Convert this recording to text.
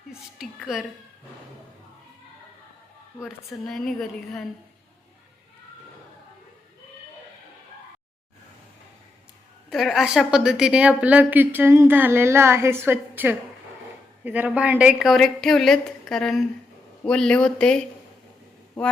Sticker वरचं नाही निघाली घाण. तर अशा पद्धतीने आपलं किचन झालेलं आहे स्वच्छ. हे जरा भांडे एकावर एक ठेवलेत कारण वल्ले होते.